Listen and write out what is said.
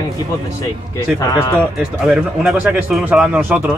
Equipos de 6. Sí, porque esto, a ver, una cosa que estuvimos hablando nosotros.